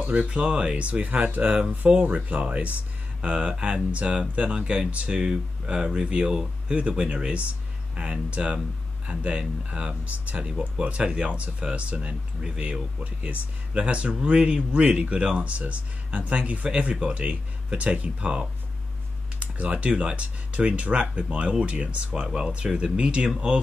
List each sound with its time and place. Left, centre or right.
0.2 s speech: right